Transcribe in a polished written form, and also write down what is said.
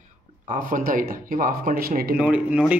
Of ಅಂತ ಐತೆ. ಇವಾಗ ಆಫ್ ಕಂಡೀಷನ್ ಇಟ್ಟು ನೋಡಿ ನೋಡಿ.